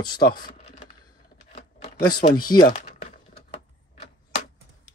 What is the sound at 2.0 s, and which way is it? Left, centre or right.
Speech, centre.